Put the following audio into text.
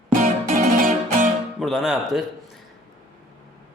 Burada ne yaptık?